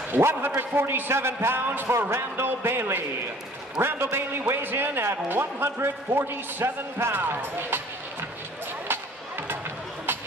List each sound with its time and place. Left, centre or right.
0.1 s a man's voice: right